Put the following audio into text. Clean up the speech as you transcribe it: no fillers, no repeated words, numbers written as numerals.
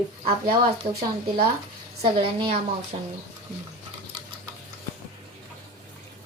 आपल्या वास्तुशांतीला सगळ्यांनी या मावशांनी.